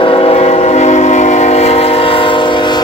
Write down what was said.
(no speech)